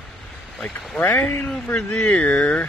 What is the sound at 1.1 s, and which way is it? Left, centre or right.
Speech, left.